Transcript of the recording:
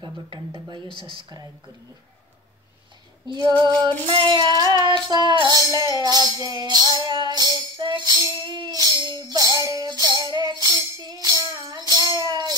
का button दबाइयो, subscribe करियो। यो नया साल आज आया है सखी, भर भर खुशियाँ लाया।